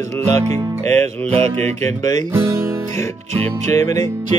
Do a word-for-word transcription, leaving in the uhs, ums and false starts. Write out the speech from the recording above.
Lucky as lucky can be. Chim chimney, chim.